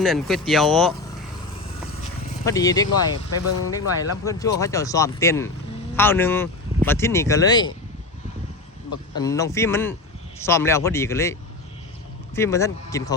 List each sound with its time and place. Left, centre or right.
0.0 s speech: centre
2.4 s speech: centre
2.8 s speech: left
4.3 s speech: centre
9.1 s speech: centre